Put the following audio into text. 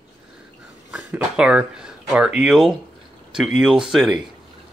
Our eel to Eel City.